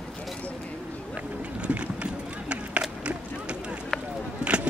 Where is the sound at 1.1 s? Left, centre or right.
Right.